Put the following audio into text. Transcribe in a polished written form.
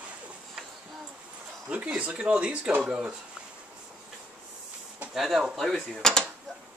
Lukies, look at all these Go-Go's. Dada will play with you.